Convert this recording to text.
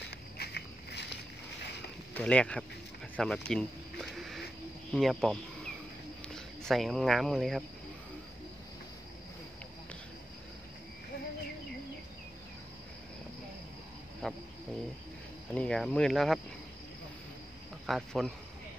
ตัวแรกครับ สำหรับกินเหยื่อปลอม ใส่งามๆ เลยครับ ครับ อันนี้ก็มืดแล้วครับ อากาศฝน